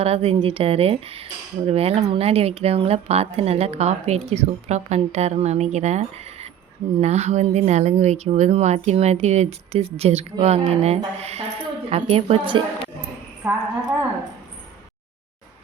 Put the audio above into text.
செஞ்சிட்டாரு. ஒரு வேளை முன்னாடி வைக்கிறவங்கள பார்த்து நல்லா காப்பி அடித்து சூப்பராக பண்ணிட்டாருன்னு நினைக்கிறேன். நான் வந்து நலுங்கு வைக்கும்போது மாற்றி மாற்றி வச்சுட்டு ஜெர்க்கு வாங்கினேன். ஹாப்பியாக போச்சு.